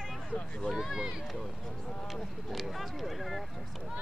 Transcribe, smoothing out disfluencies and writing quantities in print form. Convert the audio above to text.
Well, I guess one of the killers. Too, right after. So.